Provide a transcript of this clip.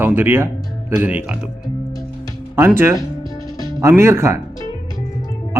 സൗന്ദര്യ രജനീകാന്തും. 5, അമീർ ഖാൻ.